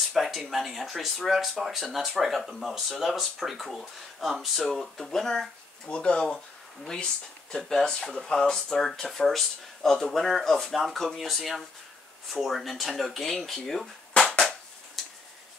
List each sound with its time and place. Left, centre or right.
0.1 s speech: centre
5.9 s speech: left; by 13.8 s centre
14.1 s a sound: centre
15.0 s tick-tock: centre